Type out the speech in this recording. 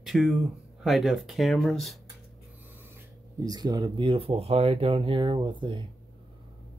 Two high-def cameras. He's got a beautiful hide down here with a